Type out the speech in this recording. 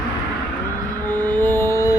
โอ้